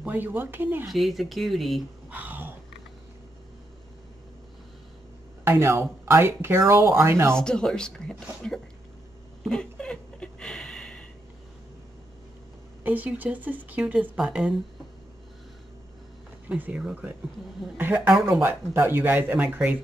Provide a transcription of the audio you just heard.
What are you looking at? She's a cutie. Oh. I know. Carol, I know. Stiller's granddaughter. Is you just as cute as Button? Can I see her real quick? I don't know what about you guys. Am I crazy?